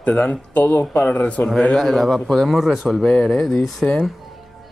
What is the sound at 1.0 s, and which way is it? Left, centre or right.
Speech, left.